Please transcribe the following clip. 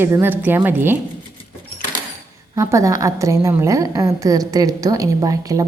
ചെയ്ത് നിർത്തിയാൽ മതിയേ. അപ്പോൾ അതാ അത്രയും നമ്മൾ തീർത്തെടുത്തു. ഇനി ബാക്കിയുള്ള